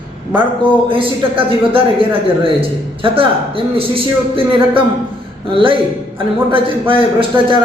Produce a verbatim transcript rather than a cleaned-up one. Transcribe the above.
બાળકો એંસી ટકાથી વધારે ગેરહાજર રહે છે, છતાં તેમની શિષ્યવૃત્તિની રકમ લઈ અને મોટા પાયે ભ્રષ્ટાચાર.